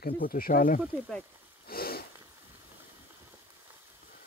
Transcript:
Can put the Schale. Put it back.